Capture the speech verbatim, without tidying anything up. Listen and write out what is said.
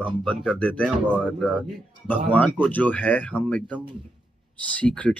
हम बंद कर देते हैं और भगवान को जो है हम एकदम सीक्रेट।